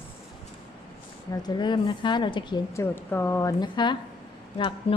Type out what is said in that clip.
เราจะเริ่มนะคะ เราจะเขียนโจทย์ก่อนนะคะ หลัก